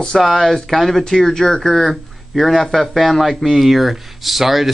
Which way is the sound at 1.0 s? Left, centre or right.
Centre.